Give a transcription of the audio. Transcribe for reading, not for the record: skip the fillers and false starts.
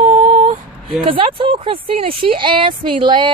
Yeah. Because I told Christina, she asked me last.